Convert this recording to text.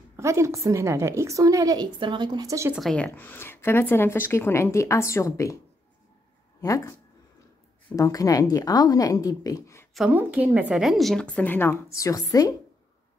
غادي نقسم هنا على x وهنا على x، ما غيكون حتى شي تغيير. فمثلا فاش كيكون عندي a sur b، ياك؟ Donc هنا عندي a وهنا عندي b، فممكن مثلا نجي نقسم هنا sur c.